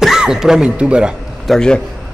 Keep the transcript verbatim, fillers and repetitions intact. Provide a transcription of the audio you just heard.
Promiň, tubera. Takže.